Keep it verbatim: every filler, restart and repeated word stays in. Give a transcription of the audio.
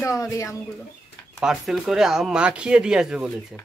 দেওয়া হবে এই আমগুলো। পার্সেল করে আম মাখিয়ে দিয়ে আসবে বলেছে।